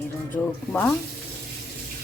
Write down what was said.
ఈరోజు ఉప్మా.